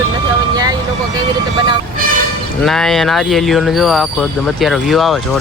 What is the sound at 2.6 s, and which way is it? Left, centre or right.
Speech, centre.